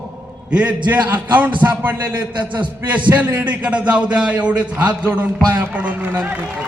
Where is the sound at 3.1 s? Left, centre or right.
Right.